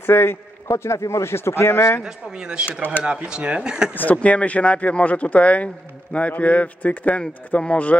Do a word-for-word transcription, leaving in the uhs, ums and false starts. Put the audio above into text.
Chodźcie najpierw, może się stukniemy. Adaś, ty też powinieneś się trochę napić, nie? Stukniemy się najpierw może tutaj. Najpierw ty, ten, kto może.